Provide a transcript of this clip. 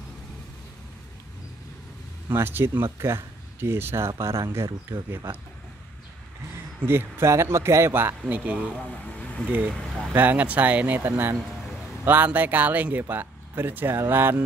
Masjid Megah Desa Paranggaruda nggih, Pak. Nggih, banget megahe, Pak, niki. Nggih, banget saene tenan. Lantai kalih nggih, Pak. Berjalan.